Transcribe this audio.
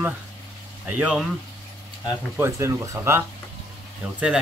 היום אנחנו פה אצלנו בחווה. אני רוצה.